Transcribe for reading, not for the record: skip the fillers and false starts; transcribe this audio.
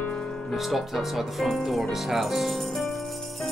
And we stopped outside the front door of his house.